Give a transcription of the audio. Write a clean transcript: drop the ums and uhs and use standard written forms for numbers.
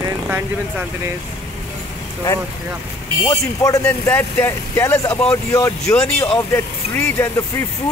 In Panjim in Santinez. So, and yeah. Most important than that, tell us about your journey of that fridge and the free food.